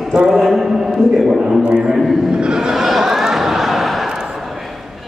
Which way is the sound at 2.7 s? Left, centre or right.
Centre.